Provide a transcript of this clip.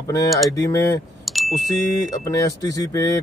अपने आईडी में उसी अपने STC पे।